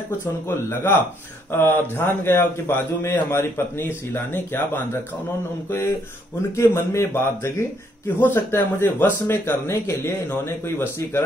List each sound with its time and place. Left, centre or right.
0.2 s a man's voice: left
6.5 s a man's voice: left